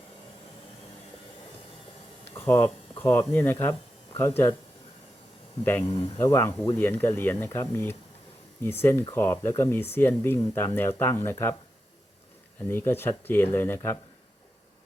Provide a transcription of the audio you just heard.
ขอบนี่นะครับเขาจะ แบ่งระหว่างหูเหรียญกับเหรียญนะครับ มีเส้นขอบแล้วก็มีเสี้ยนวิ่งตามแนวตั้งนะครับ อันนี้ก็ชัดเจนเลยนะครับ